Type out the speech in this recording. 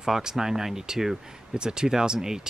Fox 992. It's a 2018.